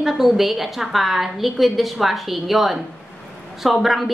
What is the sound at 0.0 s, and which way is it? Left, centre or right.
A woman's voice, centre.